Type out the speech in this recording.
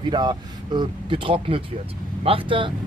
wieder getrocknet wird. Macht er.